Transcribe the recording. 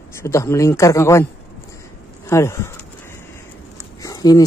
Sudah melingkar kawan-kawan. Aduh. Ini.